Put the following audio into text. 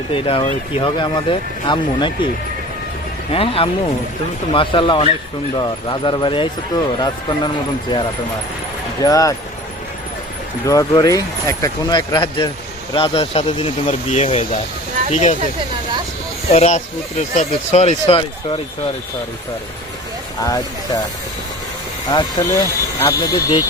এটা কি হবে আমাদের আম্মু নাকি? হ্যাঁ আম্মু, তুমি তো মাশাআল্লাহ অনেক সুন্দর, রাজার বাড়ি আইছো তো রাজকন্যার মতন চেহারা তোমার। যাক, দোয়া করি একটা কোনো এক রাজ্যের রাজার সাথে যিনি তোমার বিয়ে হয়ে যায়, ঠিক আছে? রাজপুত্রের সাথে, sorry sorry sorry sorry sorry sorry. আচ্ছা, আসলে আপনাদের।